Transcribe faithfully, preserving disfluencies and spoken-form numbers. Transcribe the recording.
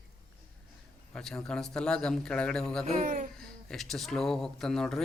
ಭಾಳ ಚಂದ ಕಾಣಿಸ್ತಲ್ಲ ಗಮ್ ಕೆಳಗಡೆ ಹೋಗೋದು, ಎಷ್ಟು ಸ್ಲೋ ಹೋಗ್ತದೆ ನೋಡ್ರಿ.